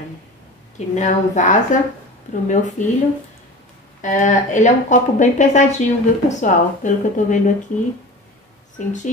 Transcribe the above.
Que não vaza pro meu filho. Ele é um copo bem pesadinho, viu, pessoal? Pelo que eu tô vendo aqui, senti.